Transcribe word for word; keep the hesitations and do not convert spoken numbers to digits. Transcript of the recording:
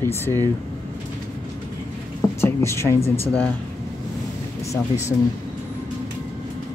To take these trains into their southeastern.